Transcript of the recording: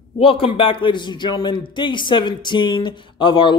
Welcome back, ladies and gentlemen. Day 17 of our